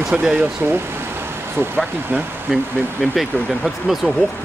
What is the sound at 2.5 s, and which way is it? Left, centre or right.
Speech, centre.